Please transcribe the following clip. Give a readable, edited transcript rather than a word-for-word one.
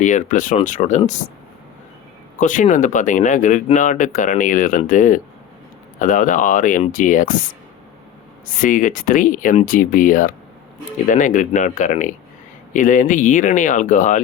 Dear plus one students, question வந்து பார்த்தீங்கன்னா கிரிக்னார்டு கரணியிலிருந்து, அதாவது 6 MgX CH3 MgBr, இதானே கிரிக்னார்டு கரணி. இதுலேருந்து ஈரணி ஆல்கஹால்.